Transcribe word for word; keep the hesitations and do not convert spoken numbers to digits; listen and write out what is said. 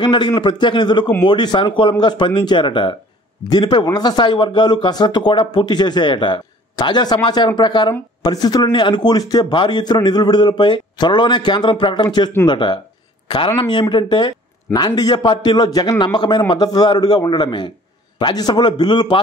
జగన్ అడిగిన ప్రత్యేక నిధులకు మోడీ సానుకూలంగా స్పందించారట. దీనిపై ఉన్నత స్థాయి వర్గాలు కసరత్తు కూడా పూర్తి చేశాయట. తాజా సమాచారం ప్రకారం పరిస్థితులన్నీ అనుకూలిస్తే భారీ ఎత్తున నిధుల విడుదలపై త్వరలోనే కేంద్రం ప్రకటన చేస్తుందట. కారణం ఏమిటంటే నాన్డీఏ పార్టీలో జగన్ నమ్మకమైన మద్దతుదారుడిగా ఉండడమే. రాజ్యసభలో బిల్లులు పాస్.